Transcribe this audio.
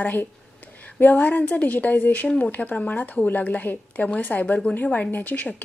आहे. व्यवहारांचं डिजिटायझेशन मोठ्या प्रमाणात होऊ लागलं आहे. त्यामुळे सायबर गुन्हे वाढण्याची शक्यता.